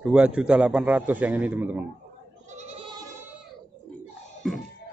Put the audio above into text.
2.800.000 yang ini teman-teman.